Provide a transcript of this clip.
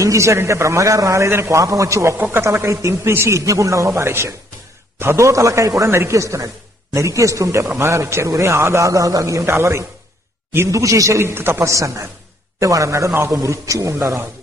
ఏం చేశాడంటే బ్రహ్మగారు రాలేదని కోపం వచ్చి ఒక్కొక్క తలకాయ తెంపేసి యజ్ఞగుండంలో పారేశాడు. 10వ తలకాయ కూడా నరికేస్తున్నాడు. నరికేస్తుంటే బ్రహ్మగారు వచ్చారు, ఒరే ఆగా ఆగా ఆగా, ఏమిటి అల్లరి, ఎందుకు చేశావు ఇంత తపస్సు అన్నారు. అంటే వాడు అన్నాడు, నాకు మృత్యు ఉండరాదు.